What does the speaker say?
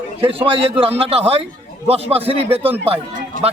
সেই সময় যেহেতু রান্নাটা হয়, 10 মাসেরই বেতন পায়।